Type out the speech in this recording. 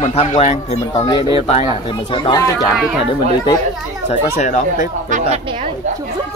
Mình tham quan thì mình còn nghe đeo tay nè, thì mình sẽ đón cái trạm tiếp theo để mình đi tiếp, sẽ có xe đón tiếp. Chúng ta.